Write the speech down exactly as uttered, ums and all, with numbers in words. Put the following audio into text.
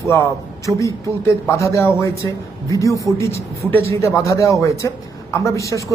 ছবি তুলতে বাধা দেওয়া হয়েছে, video footage footage নিতে বাধা দেওয়া হয়েছে। আমরা বিশ্বাস করি।